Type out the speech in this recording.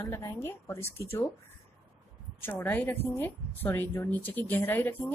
लगाएंगे और इसकी जो चौड़ाई रखेंगे, सॉरी जो नीचे की गहराई रखेंगे।